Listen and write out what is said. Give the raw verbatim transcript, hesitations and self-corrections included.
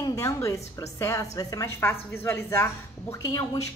Entendendo esse processo, vai ser mais fácil visualizar o porquê em alguns